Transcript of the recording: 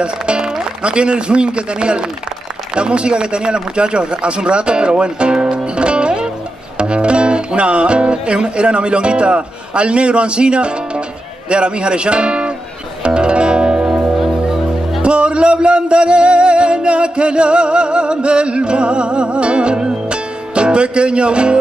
No tiene el swing que tenía la música que tenían los muchachos hace un rato, pero bueno. Era una milonguita al negro Ancina de Aramis Arellano. Por la blanda arena que lame el mar, tu pequeña.